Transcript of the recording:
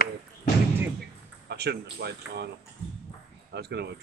I shouldn't have played the final. I was going to.